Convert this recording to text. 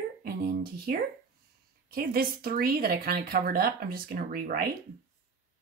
And into here. Okay, this 3 that I kind of covered up, I'm just going to rewrite.